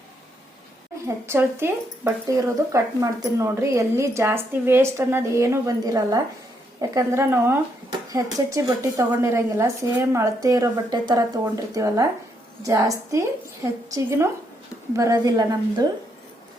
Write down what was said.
ಹೆಚ್ಚಳತಿ ಬಟ್ಟೆ ಇರೋದು ಕಟ್ ಮಾಡ್ತೀನಿ ನೋಡ್ರಿ. ಎಲ್ಲಿ ಜಾಸ್ತಿ ವೇಸ್ಟ್ ಅನ್ನೋದು ಏನೂ ಬಂದಿರಲ್ಲ. ಯಾಕಂದ್ರೆ ನಾವು ಹೆಚ್ಚೆಚ್ಚಿ ಬಟ್ಟೆ ತೊಗೊಂಡಿರಂಗಿಲ್ಲ, ಸೇಮ್ ಅಳತೆ ಇರೋ ಬಟ್ಟೆ ಥರ ತೊಗೊಂಡಿರ್ತೀವಲ್ಲ, ಜಾಸ್ತಿ ಹೆಚ್ಚಿಗೂ ಬರೋದಿಲ್ಲ ನಮ್ಮದು.